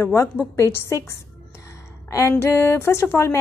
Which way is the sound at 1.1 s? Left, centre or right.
Left.